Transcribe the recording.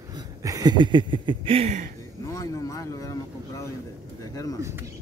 No, y nomás lo hubiéramos comprado de Germán.